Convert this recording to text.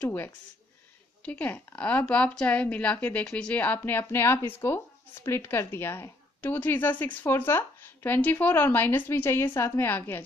2x। ठीक है, अब आप चाहे मिला के देख लीजिए, आपने अपने आप इसको स्प्लिट कर दिया है। 2 3 ज़ा 6 4 ज़ा 24 और माइनस भी चाहिए साथ में आ गया।